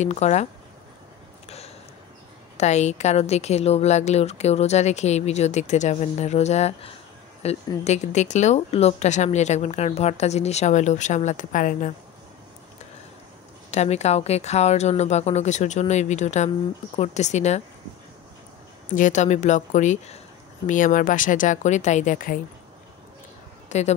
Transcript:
করা, তাই কারো দেখে লোভ লাগলেও কেউ রোজা রেখে এই ভিডিও দেখতে যাবেন না। রোজা দেখলেও লোভটা সামলিয়ে রাখবেন, কারণ ভর্তা জিনিস সবাই লোভ সামলাতে পারে না। এটা আমি কাউকে খাওয়ার জন্য বা কোনো কিছুর জন্য এই ভিডিওটা আমি করতেছি না, যেহেতু আমি ব্লগ করি, আমি আমার বাসায় যা করি তাই দেখাই। তো এই তো।